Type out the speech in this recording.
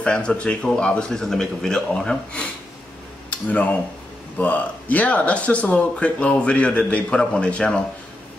Fans of J. Cole, obviously, since they make a video on him, you know. But yeah, that's just a little quick little video that they put up on their channel.